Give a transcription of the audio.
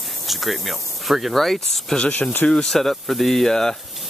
It's a great meal. Friggin' rights, position 2 set up for the